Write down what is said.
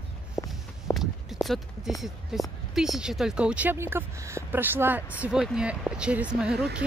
510, то есть 1000 только учебников прошла сегодня через мои руки.